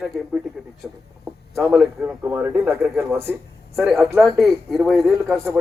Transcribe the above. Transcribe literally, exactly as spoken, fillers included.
నాకు MP ticket ఇచ్చారు, చామల కిరణ్ కుమార్ రెడ్డి, నకిరేకల్ వాసి. సరే, అట్లాంటి ఇరవై ఐదేళ్ళు కష్టపడి.